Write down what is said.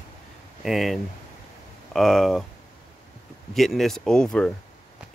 And getting this over.